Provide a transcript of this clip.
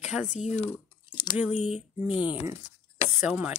Because you really mean so much.